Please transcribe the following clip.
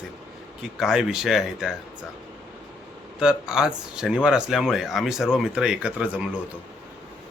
की काय विषय आहे त्याचा. तर आज शनिवार असल्यामुळे आम्ही सर्व मित्र एकत्र जमलो होतो.